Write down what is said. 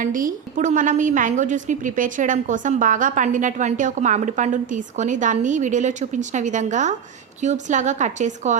అండి. ఇప్పుడు మనం ఈ మ్యాంగో జ్యూస్ని ప్రిపేర్ చేయడం కోసం బాగా పండినటువంటి ఒక మామిడి పండుని తీసుకొని దాన్ని వీడియోలో చూపించిన విధంగా క్యూబ్స్ లాగా కట్ చేసుకోవాలి.